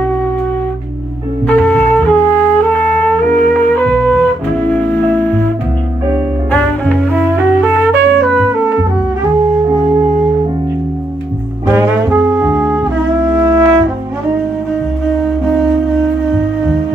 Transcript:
(no speech)